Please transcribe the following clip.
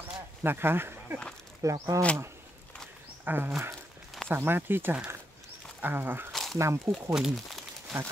นะคะ แล้วก็ สามารถที่จะ นำผู้คน